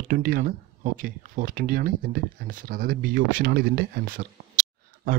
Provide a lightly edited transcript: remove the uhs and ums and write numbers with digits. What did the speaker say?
20 ആണ്. ഓക്കെ, 420 ആണ് ഇതിന്റെ ആൻസർ. അതായത് ബി ഓപ്ഷനാണ് ഇതിന്റെ ആൻസർ.